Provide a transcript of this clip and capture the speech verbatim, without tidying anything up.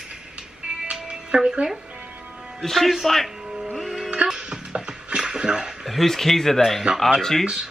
Are we clear? She's like... No. Whose keys are they? Not Archie's?